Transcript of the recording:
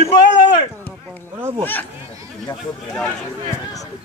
Μπάλα, ρε! Μπράβο.